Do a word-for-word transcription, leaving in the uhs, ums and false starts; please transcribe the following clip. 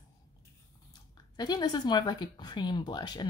So I think this is more of like a cream blush, and